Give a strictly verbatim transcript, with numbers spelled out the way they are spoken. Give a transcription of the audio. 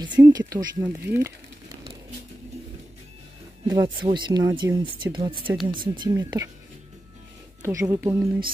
Корзинки тоже на дверь. двадцать восемь на одиннадцать и двадцать один сантиметр. Тоже выполнены из